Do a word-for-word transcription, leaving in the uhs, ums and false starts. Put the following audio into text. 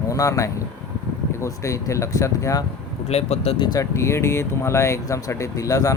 होणार नाही. ही गोष्ट इथे लक्षात घ्या. कुठल्याही पद्धतीचा T A D A तुम्हाला एक्झामसाठी दिला जाणार.